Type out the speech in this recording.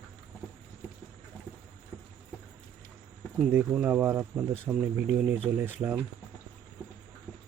দেখুন, আবার আপনাদের সামনে ভিডিও নিয়ে চলে আসলাম।